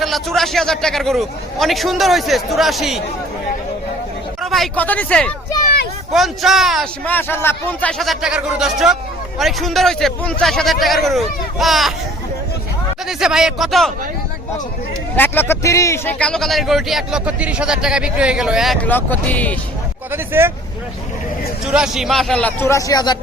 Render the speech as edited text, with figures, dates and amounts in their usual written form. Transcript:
84,000 টাকার গরু, অনেক সুন্দর হয়েছে, 84। বড় ভাই কত নিছে? 50। মাশাআল্লাহ, 50,000 টাকার গরু দর্শক, অনেক সুন্দর হয়েছে, 50,000 টাকার গরু। কত নিছে ভাই? কত? 1,30,000। এই কালো কালারের গরুটি 1,30,000 টাকা বিক্রি হয়ে গেল, 1,30,000। কত দিছে? 84। মাশাআল্লাহ, 84,000।